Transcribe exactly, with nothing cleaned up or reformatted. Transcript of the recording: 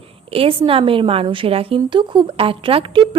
S নামের মানুষেরা কিন্তু খুব অ্যাট্রাকটিভ।